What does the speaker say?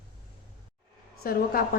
सर्व कापांना.